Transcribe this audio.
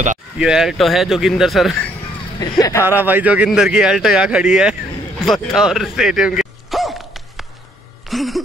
ये एल्टो है जोगिंदर सर, थारा भाई जोगिंदर की एल्टो यहाँ खड़ी है बख्तावर स्टेडियम के।